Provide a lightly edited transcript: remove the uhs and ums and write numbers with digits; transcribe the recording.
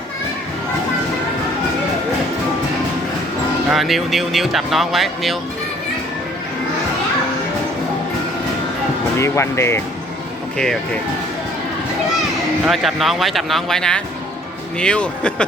นิวนิวนิวจับน้องไว้ นิว วันนี้ one day โอเค โอเค เออจับน้องไว้ จับน้องไว้นะ นิว